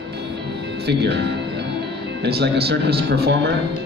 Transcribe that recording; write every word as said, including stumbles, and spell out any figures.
figure. And it's like a circus performer.